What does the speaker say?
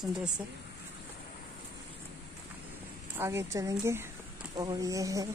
सुंदर से आगे चलेंगे। और ये है।